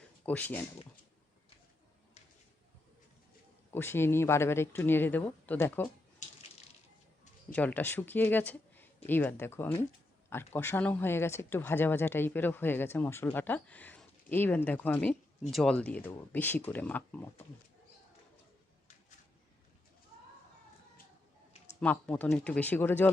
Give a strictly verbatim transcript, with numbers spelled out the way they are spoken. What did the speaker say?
কষিয়ে নেব। কষিয়ে নিয়ে বারে বারে একটু নেড়ে দেবো। তো দেখো জলটা শুকিয়ে গেছে। এইবার দেখো আমি আর কষানো হয়ে গেছে, একটু ভাজা ভাজা টাইপেরও হয়ে গেছে মশলাটা। এইবার দেখো আমি জল দিয়ে দেবো বেশি করে মাপ মতন, মাপ মতন একটু বেশি করে জল।